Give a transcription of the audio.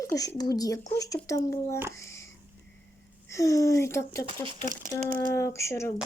Будь-яку, щоб там була. Ой, так, що робити?